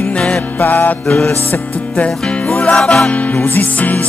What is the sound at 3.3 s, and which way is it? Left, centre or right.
Music, left.